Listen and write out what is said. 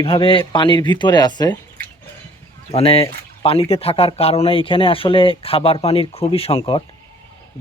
এইভাবে পানির ভিতরে আছে, মানে পানিতে থাকার কারণে এখানে আসলে খাবার পানির খুবই সংকট।